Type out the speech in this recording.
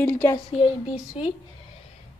جا CIBC.